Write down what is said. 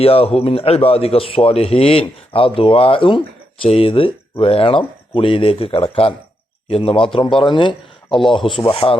മിൻ ഇബാദിക സ്വാലിഹീൻ. ആ ദുആഉം ചെയ്ത് വേണം കുളിയിലേക്ക് കടക്കാൻ എന്ന് മാത്രം പറഞ്ഞ് അള്ളാഹു സുബ്ഹാനഹു.